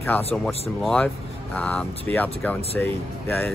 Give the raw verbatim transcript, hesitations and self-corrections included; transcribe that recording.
Newcastle and watch them live, um, to be able to go and see uh,